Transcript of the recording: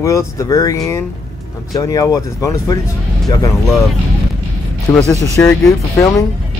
Will, it's the very end. I'm telling y'all what, this bonus footage, y'all gonna love. To my sister Sherry Goode for filming.